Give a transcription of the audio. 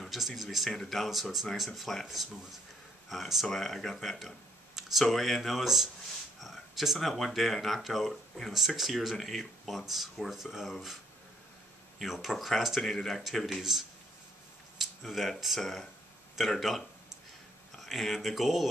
It just needs to be sanded down so it's nice and flat and smooth. So I got that done. So, and that was just in that one day I knocked out, 6 years and 8 months worth of, procrastinated activities that are done. And the goal